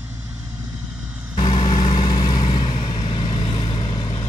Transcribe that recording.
(no speech)